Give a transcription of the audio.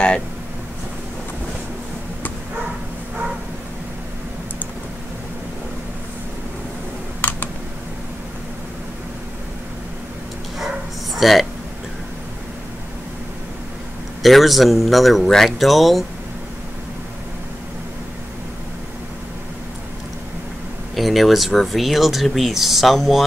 That there was another Ragdoll, and it was revealed to be someone.